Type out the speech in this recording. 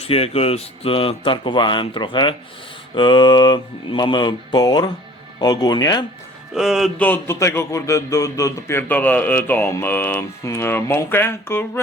Je tarkowałem trochę. Mamy por ogólnie. Do tego, kurde, dopierdolę tą mąkę, kurde.